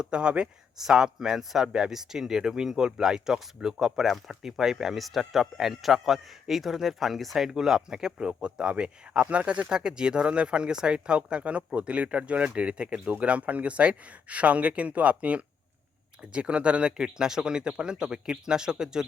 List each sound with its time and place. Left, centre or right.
0.0 s speech: centre